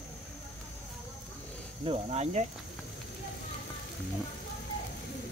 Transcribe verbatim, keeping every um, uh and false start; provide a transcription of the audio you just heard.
Nửa là anh đấy. Ừ.